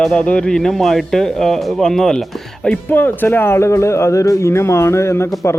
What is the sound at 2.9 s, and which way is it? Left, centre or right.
Speech, left.